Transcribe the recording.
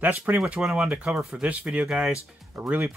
That's pretty much what I wanted to cover for this video, guys. I really